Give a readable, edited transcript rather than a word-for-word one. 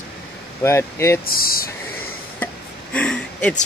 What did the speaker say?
But it's